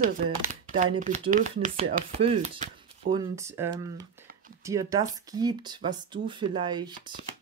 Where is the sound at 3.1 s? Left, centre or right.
Centre.